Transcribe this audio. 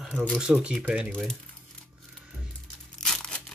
We'll still keep it anyway.